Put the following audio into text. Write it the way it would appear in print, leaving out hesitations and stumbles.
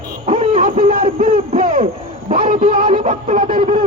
খুনি হাসিনার বিরুদ্ধে, ভারতীয় আধিপত্যবাদের বিরুদ্ধে।